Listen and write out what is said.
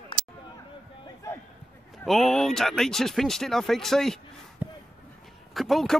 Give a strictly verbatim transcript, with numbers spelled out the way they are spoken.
Oh, Jack Leach has pinched it off Hixie. Ball.